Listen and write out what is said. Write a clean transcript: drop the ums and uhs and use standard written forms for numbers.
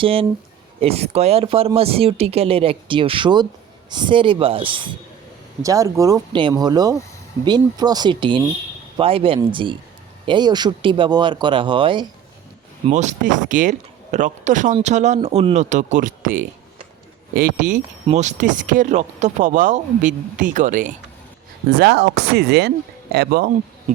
Square ফার্মাসিউটিক্যালের একটি ওষুধ সেরিবাস, যার গ্রুপ নেম হলো ভিনপোসেটিন 5 mg। এই ওষুধটি ব্যবহার করা হয় মস্তিষ্কের রক্ত সঞ্চালন উন্নত করতে। এটি মস্তিষ্কের রক্ত প্রবাহ বৃদ্ধি করে, যা অক্সিজেন এবং।